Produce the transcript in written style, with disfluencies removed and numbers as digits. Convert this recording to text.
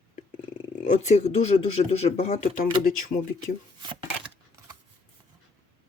Оцих дуже-дуже-дуже багато там буде чмобіків.